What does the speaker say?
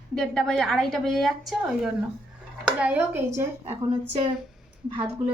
1:30 বাজে, 2:30 বেজে যাচ্ছে, ওই জন্য। যাই হোক, এই যে এখন হচ্ছে ভাতগুলো।